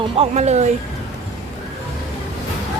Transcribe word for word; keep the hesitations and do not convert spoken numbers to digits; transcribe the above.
มออกมาเลย